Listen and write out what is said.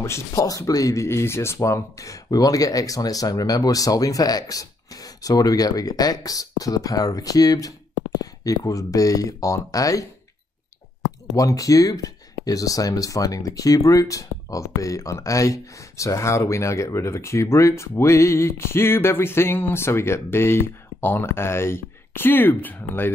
Which is possibly the easiest one. We want to get x on its own. Remember, we're solving for x. So what do we get? We get x to the power of a cubed equals b on a. 1 cubed is the same as finding the cube root of b on a. So how do we now get rid of a cube root? We cube everything, so we get b on a cubed. And ladies